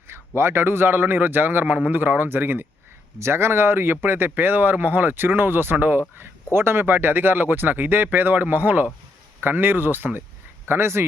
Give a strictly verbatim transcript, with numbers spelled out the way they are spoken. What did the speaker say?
వాటి అడుగు జాడలోనే ఈరోజు జగన్ గారు మన ముందుకు రావడం జరిగింది. జగన్ గారు ఎప్పుడైతే పేదవారి మొహంలో చిరునవ్వు చూస్తున్నాడో, కూటమి పార్టీ అధికారంలోకి వచ్చినాక ఇదే పేదవాడి మొహంలో కన్నీరు చూస్తుంది. కనీసం.